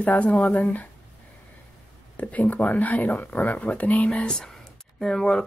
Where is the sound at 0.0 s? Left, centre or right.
Left.